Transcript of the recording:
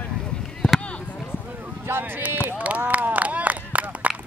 Good job, T. Wow.